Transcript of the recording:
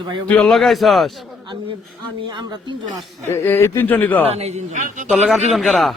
তুই ওর লগে আইছস? আমরা তিনজন আসছি। এই তিনজনই তো? না, এই তিনজন। তোর লগে আর দুজন কারা?